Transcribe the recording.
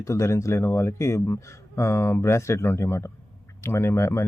ధరించలేని వాళ్ళకి బ్రాస్లెట్లు ఉంటాయి అన్నమాట. మనీ.